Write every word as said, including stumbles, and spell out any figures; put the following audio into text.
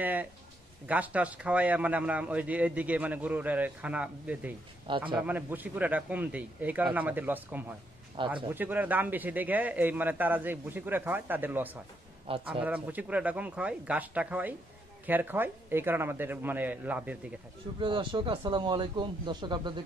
ঘাস টাস খাওয়াই মানে আমরা ওই এইদিকে মানে গরুর খানা দেই, আমরা মানে ভুসি কুড়াটা কম দেই, এই কারণে আমাদের লস কম হয়। আর ভুসি কুড়ার দাম বেশি দেখে এই মানে তারা যে ভুসি কুড়া খাওয়ায় তাদের লস হয়। আমরা ভুসি কুড়াটা কম খাওয়াই, ঘাসটা খাওয়াই, খের খাওয়াই, এই কারণে আমাদের মানে লাভের দিকে থাকে। সুপ্রিয় দর্শক, আসসালামু আলাইকুম। দর্শক, আপনাদের